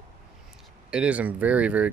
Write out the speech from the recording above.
It is in very, very